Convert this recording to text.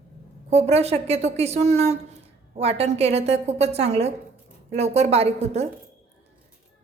खोबरं शक्यतो किसून वाटण केलं तर खूपच चांगलं, लवकर बारीक होतं.